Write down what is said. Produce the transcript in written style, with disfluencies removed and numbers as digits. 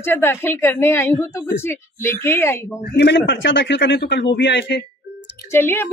पर्चा दाखिल करने आई हूँ तो कुछ लेके ही आई हूँ। नहीं मैडम, पर्चा दाखिल करने तो कल वो भी आए थे। चलिए।